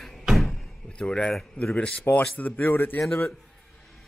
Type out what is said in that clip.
We thought we'd add a little bit of spice to the build at the end of it.